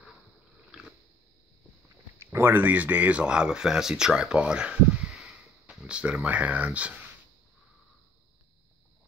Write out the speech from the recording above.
One of these days I'll have a fancy tripod instead of my hands.